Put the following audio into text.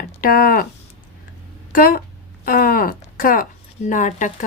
ಟ, ಕ ಅ ಕ, ನಾಟಕ.